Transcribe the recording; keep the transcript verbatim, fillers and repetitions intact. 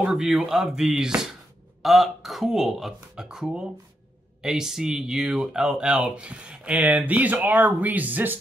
Overview of these Acull, a, Acull, A C U L L. And these are resistant.